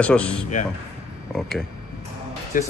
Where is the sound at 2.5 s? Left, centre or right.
Left.